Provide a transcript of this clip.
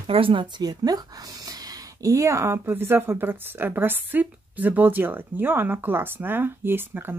Разноцветных. И повязав образцы, забалдела от нее. Она классная. Есть на канале.